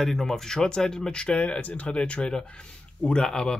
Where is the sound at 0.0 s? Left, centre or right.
Centre; by 1.6 s left.